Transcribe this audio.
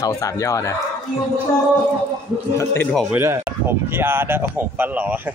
เขาสามยอดนะ ติดผมไปด้วย ผมพี่อาร์ตอะโอ้โหฟันหลอ